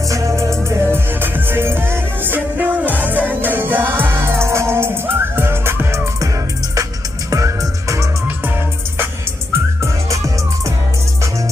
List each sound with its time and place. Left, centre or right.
0.1 s music: right
0.7 s music: right
7.3 s music: right
9.5 s music: right